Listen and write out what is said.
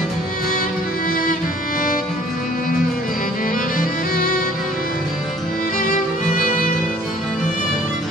(no speech)